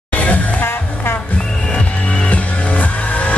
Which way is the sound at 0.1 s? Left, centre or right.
Left.